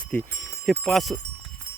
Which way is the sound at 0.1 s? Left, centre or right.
Centre.